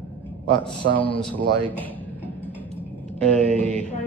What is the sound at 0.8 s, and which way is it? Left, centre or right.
Speech, right.